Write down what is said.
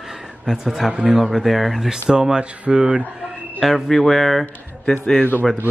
That's what's happening over there. There's so much food everywhere. This is where the